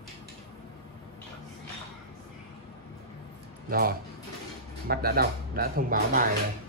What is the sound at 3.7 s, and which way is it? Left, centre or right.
Speech, right.